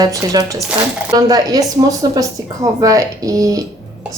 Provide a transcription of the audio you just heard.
Przeźroczyste. Wygląda, jest mocno plastikowe i